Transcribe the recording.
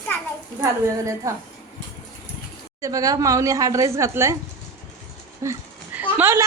घालूया, घालूया, थांब. ते बघा, माऊनी हा ड्रेस घातलाय. माऊ.